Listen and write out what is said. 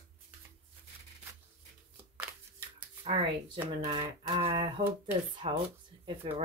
All right, Gemini, I hope this helped. If it